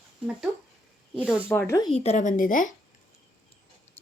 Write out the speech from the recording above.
ಮತ್ತು ಈ ದೊಡ್ಡ ಬಾರ್ಡ್ರು ಈ ಥರ ಬಂದಿದೆ.